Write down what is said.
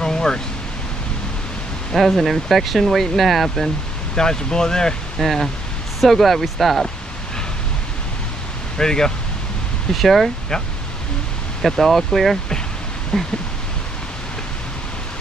Worse. That was an infection waiting to happen. Dodged a bullet there. Yeah. So glad we stopped. Ready to go. You sure? Yep. Got the all clear?